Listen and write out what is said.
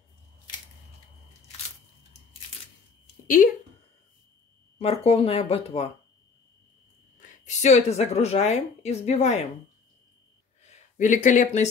И морковная ботва. Все это загружаем и взбиваем. Великолепный